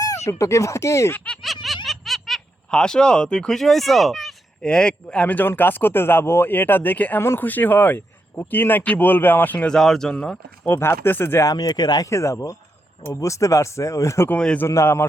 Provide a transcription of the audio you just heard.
টুকটুকি পাখি, হাসো, তুই খুশি হয়েছ? আমি যখন কাজ করতে যাব এটা দেখে এমন খুশি হয়, কি না কি বলবে আমার সঙ্গে যাওয়ার জন্য। ও ভাবতেছে যে আমি একে রাখে যাব, ও বুঝতে পারছে ওই রকম, এই জন্য আমার।